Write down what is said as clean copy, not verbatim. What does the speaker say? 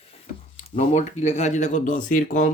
নম্বর কি লেখা আছে দেখো, 10-এর কম।